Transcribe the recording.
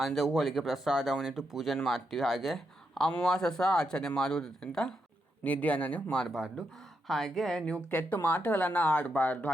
ಅಂದರೆ ಹೋಳಿಗೆ ಪ್ರಸಾದವನ್ನಿಟ್ಟು ಪೂಜೆ ಮಾಡ್ತೀವಿ. ಹಾಗೆ ಅಮಾವಾಸ್ಯೆ ಸಹ ಆಚರಣೆ ಮಾಡುವುದರಿಂದ ನಿದ್ದೆಯನ್ನು ನೀವು ಮಾಡಬಾರ್ದು. ಹಾಗೆ ನೀವು ಕೆಟ್ಟ ಮಾತುಗಳನ್ನು ಆಡಬಾರ್ದು.